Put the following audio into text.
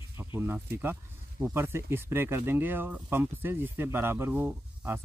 फफूंदनाशी का ऊपर से स्प्रे कर देंगे और पंप से, जिससे बराबर वो।